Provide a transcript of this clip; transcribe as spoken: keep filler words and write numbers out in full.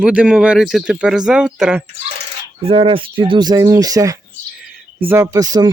Будемо варити тепер завтра. Зараз піду займуся записом.